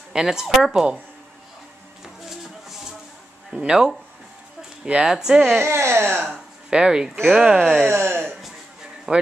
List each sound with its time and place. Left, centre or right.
0.1 s speech: centre
2.2 s music: centre
3.4 s speech: centre
5.6 s speech: right
6.7 s speech: centre
7.9 s a sound: right
9.1 s a man's voice: centre